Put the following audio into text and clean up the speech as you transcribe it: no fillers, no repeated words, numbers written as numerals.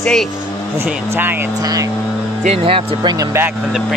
Safe the entire time. Didn't have to bring him back from the brink.